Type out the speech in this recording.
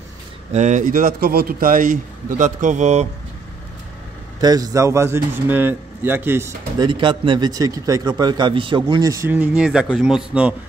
I dodatkowo tutaj, też zauważyliśmy jakieś delikatne wycieki, tutaj kropelka wisi. Ogólnie silnik nie jest jakoś mocno